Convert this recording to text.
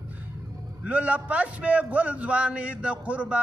لولپه شوې ګل ځواني د قربان.